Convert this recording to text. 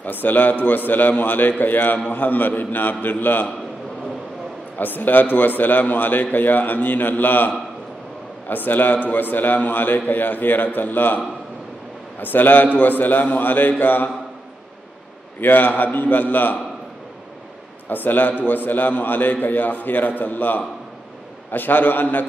الصلاة والسلام عليك يا محمد بن عبد الله. الصلاة والسلام عليك يا أمين الله. الصلاة والسلام عليك يا خيرة الله. الصلاة والسلام عليك يا حبيب الله. الصلاة والسلام عليك يا خيرة الله. أشهد أنك.